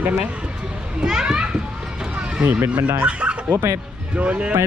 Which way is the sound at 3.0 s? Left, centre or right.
Right.